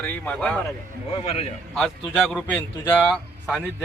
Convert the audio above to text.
माता, आज तुझ्या कृपेन, तुझ्या सानिध्यात.